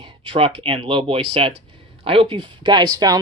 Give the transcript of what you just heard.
Truck and Lowboy set. I hope you guys found